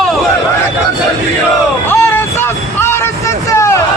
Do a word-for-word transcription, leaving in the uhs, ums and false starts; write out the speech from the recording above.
வணக்கம் செலுத்துகிறோம். R S S, R S S.